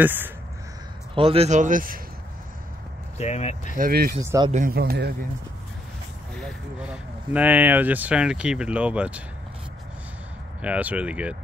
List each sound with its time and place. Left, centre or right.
0.0 s speech: centre
1.1 s speech: right
3.2 s speech: left
3.7 s speech: right
4.2 s speech: centre
4.5 s speech: right
6.3 s speech: centre
10.6 s speech: centre